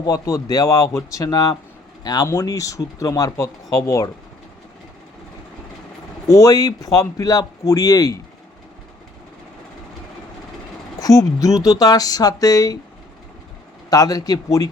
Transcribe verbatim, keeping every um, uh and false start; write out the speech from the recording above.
সম্ভবত দেওয়া হচ্ছে না, এমনই সূত্র মারফত খবর। ওই form fill up করিয়েই খুব দ্রুততার সাথেই তাদেরকে পরীক্ষা।